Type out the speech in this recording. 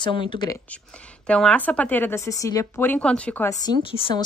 Muito grande. Então, a sapateira da Cecília, por enquanto, ficou assim, que são os